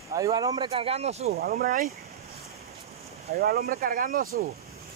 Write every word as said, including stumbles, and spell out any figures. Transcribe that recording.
Ahí va el hombre cargando su, al hombre ahí. Ahí va el hombre cargando su.